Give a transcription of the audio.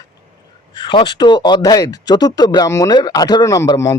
ষষ্ঠ অধ্যায়ের চতুর্থ ব্রাহ্মণের 18 নম্বর মন্ত্র।